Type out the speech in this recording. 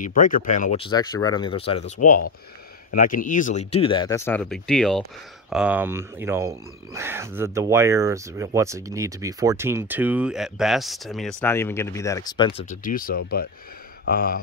Breaker panel, which is actually right on the other side of this wall. And I can easily do that. That's not a big deal. You know, the wire is what's it need to be, 14.2 at best. I mean, it's not even going to be that expensive to do so, but